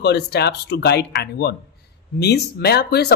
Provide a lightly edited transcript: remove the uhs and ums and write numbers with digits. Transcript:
Or steps to guide anyone. Means मैं आपको ये